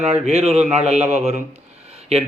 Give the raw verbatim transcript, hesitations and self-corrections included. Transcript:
நாள் வேறொரு நாள் அல்லவா வரும். என்.